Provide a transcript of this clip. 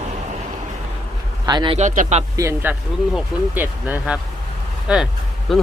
ภายในก็จะปรับเปลี่ยนจากรุ่น 6 รุ่น 7 นะครับ เอ้ยรุ่น